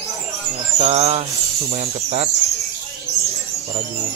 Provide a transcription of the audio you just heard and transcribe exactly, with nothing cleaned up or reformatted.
Ternyata lumayan ketat. Para juru.